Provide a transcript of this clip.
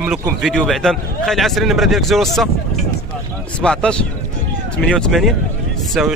لكم فيديو بعدا. خاي العسري النمرة ديالك 06 17 88.